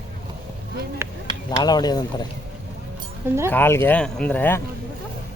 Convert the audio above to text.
ಲಾಳ ಹೊಡೆಯೋದಂತಾರೆ. ಅಂದ್ರೆ? ಕಾಲ್ಗೆ ಅಂದರೆ.